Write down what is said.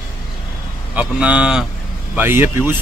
अपना भाई है पीयूष।